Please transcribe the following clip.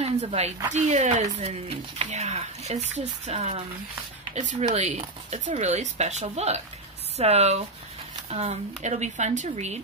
Kinds of ideas, and yeah, it's just, it's a really special book. So, it'll be fun to read.